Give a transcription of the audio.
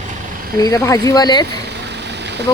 आणि इथं भाजीवाले आहेत. तर.